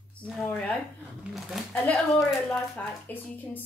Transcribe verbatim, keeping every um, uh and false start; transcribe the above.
This is an Oreo. Okay. A little Oreo life hack is you can